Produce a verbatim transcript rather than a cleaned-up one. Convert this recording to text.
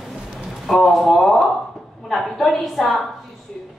¿Cómo? Una pitonisa. Sí, sí.